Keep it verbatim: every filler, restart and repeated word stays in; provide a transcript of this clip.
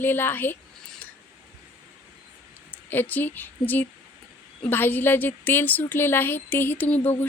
आहे. याची जी भाजीला जे तेल सुटलेलं आहे तेही तुम्ही बघू.